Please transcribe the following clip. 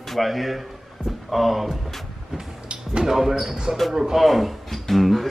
Right here. You know, man, something real calm.